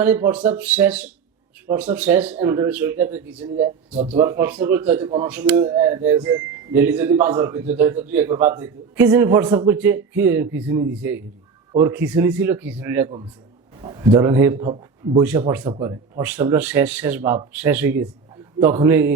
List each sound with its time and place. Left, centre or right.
0.0 s speech: centre
3.6 s speech: right
4.1 s a man's voice: centre
15.2 s speech: centre